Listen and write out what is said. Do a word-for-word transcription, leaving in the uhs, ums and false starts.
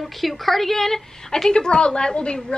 Cute cardigan. I think a bralette will be really